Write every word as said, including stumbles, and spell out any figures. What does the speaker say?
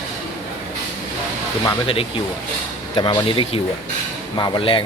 คือมาไม่เคยได้คิวอ่ะ แต่มาวันนี้ได้คิวอ่ะ มาวันแรก。